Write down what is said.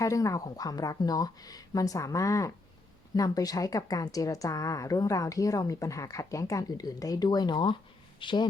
เรื่องราวของความรักเนาะ มันสามารถ นำไปใช้กับการเจรจาเรื่องราวที่เรามีปัญหาขัดแย้งกันอื่น ๆ ได้ด้วยเนาะ เช่น